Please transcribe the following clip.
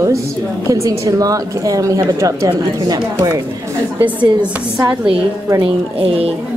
Kensington lock, and we have a drop-down Ethernet port. This is sadly running a